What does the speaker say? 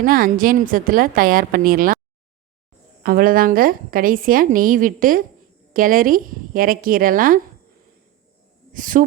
5 நிமிஷத்தில் தயார் பண்ணிடலாம். அவ்வளோதாங்க. கடைசியாக நெய் விட்டு கிளறி இறக்கிடலாம்.